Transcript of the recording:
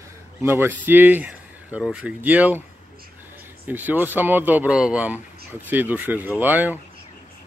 Новостей, хороших дел и всего самого доброго вам. От всей души желаю.